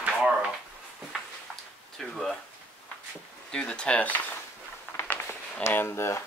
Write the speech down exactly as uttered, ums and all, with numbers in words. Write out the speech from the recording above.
Tomorrow to uh, do the test, and uh,